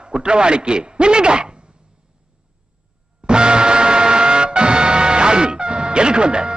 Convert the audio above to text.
குற்றவாளிக்கு நில்லுங்க. யார் நீ? எதுக்கு வந்த?